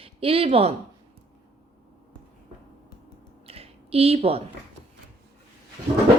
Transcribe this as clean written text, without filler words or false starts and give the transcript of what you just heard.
1번, 2번.